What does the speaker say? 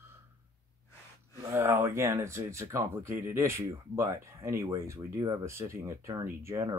Well, again, it's a complicated issue, but anyways, we do have a sitting attorney general.